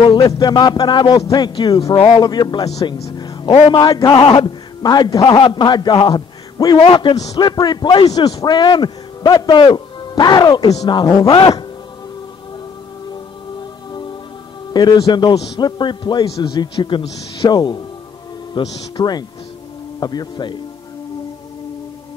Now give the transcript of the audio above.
Will lift them up, and I will thank you for all of your blessings. Oh, my God, my God, my God. We walk in slippery places, friend, but the battle is not over. It is in those slippery places that you can show the strength of your faith.